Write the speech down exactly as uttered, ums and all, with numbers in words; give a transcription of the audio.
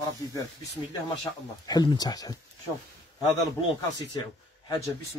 ربي يبارك، بسم الله ما شاء الله. حل من تحت حل. شوف هذا ال blanc cassé تاعو حاجة بسم.